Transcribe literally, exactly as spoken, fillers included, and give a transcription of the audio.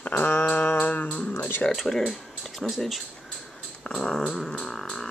Um, I just got a Twitter text message. Um.